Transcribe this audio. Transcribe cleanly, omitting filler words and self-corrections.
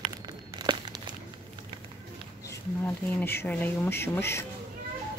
Şunlar da yine şöyle yumuş yumuş.